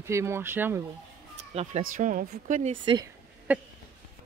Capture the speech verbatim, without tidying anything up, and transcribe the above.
Payé moins cher, mais bon, l'inflation, hein, vous connaissez.